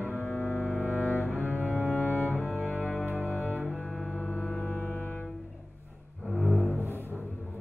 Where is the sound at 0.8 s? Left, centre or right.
Right.